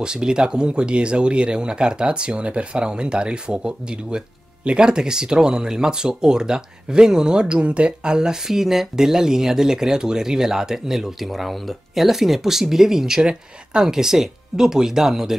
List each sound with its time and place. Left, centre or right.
0.0 s speech: centre